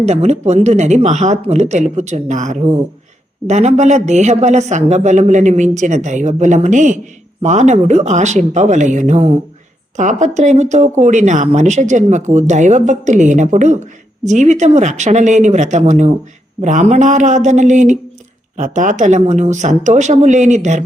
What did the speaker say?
ఆనందమును పొందునని మహాత్ములు తెలుపుచున్నారు. ధనబల దేహబల సంఘబలములను మించిన దైవబలమునే మానవుడు ఆశింపవలయును. తాపత్రయముతో కూడిన మనుష్య జన్మకు దైవభక్తి లేనప్పుడు జీవితము రక్షణ లేని వ్రతమును, బ్రాహ్మణారాధన లేని రతాతలమును, సంతోషము లేని ధర్మ.